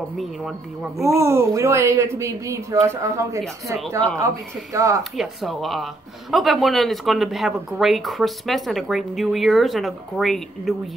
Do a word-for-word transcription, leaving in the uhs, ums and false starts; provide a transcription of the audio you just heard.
Mean, want to be mean. Ooh, we don't want anybody to be mean to us, or else I'll get ticked Yeah, so, off. Um, I'll be ticked off. Yeah, so, uh, I hope everyone is going to have a great Christmas and a great New Year's and a great New Year.